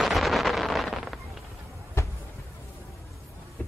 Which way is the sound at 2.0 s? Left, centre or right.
Left.